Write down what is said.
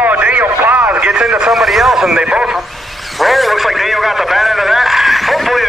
Daniel Paz gets into somebody else, and they both roll. Looks like Daniel got the bad end of that. Hopefully.